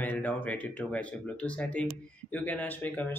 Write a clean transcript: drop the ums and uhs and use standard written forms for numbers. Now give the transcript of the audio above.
Any doubt related to guys your Bluetooth setting, you can ask me comment.